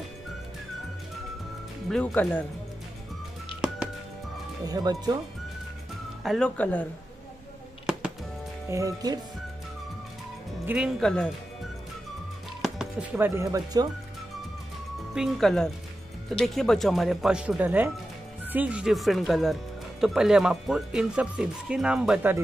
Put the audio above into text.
Blue colour, यह है बच्चों येलो कलर, यह है kids green colour, उसके बाद यह है बच्चों पिंक कलर। तो देखिए बच्चों हमारे पास टोटल है 6 डिफरेंट कलर। तो पहले हम आपको इन सब शेप्स के नाम बता देते।